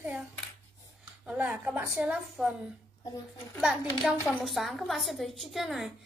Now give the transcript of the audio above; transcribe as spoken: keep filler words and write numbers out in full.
Theo đó là các bạn sẽ lắp phần, bạn tìm trong phần màu xám, các bạn sẽ thấy chi tiết này.